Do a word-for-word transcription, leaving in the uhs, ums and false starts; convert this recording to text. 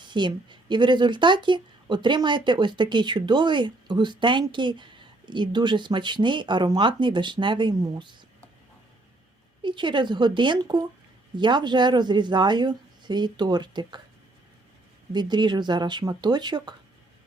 Сім. І в результаті отримаєте ось такий чудовий, густенький і дуже смачний ароматний вишневий мус. І через годинку я вже розрізаю свій тортик. Відріжу зараз шматочок.